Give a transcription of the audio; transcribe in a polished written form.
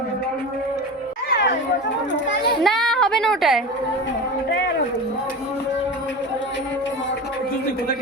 না, হবে না ওটায়।